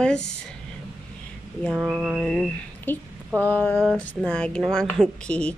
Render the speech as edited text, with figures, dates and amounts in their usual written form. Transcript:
Yan. Cake balls na ginawang cake.